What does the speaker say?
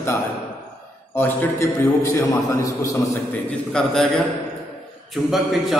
है। ऑर्स्टेड के प्रयोग से हम आसानी से इसको समझ सकते हैं। जिस प्रकार बताया गया, चुंबक के।